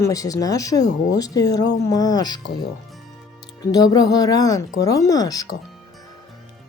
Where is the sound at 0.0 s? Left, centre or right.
Centre.